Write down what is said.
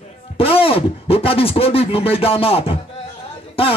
Pra onde? O cara escondido no meio da mata. Ah,